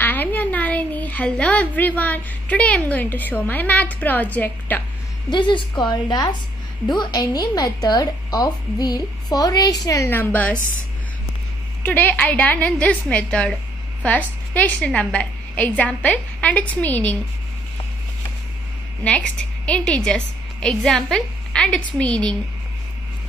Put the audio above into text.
I am your Narayani. Hello everyone. Today I am going to show my math project. This is called as do any method of wheel for rational numbers. Today I done in this method. First, rational number, example and its meaning. Next, integers, example and its meaning.